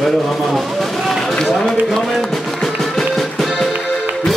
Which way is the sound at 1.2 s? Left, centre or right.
Centre.